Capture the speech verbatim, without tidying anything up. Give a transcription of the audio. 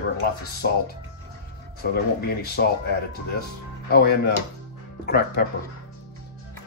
Lots of salt. So there won't be any salt added to this. Oh, and uh, cracked pepper.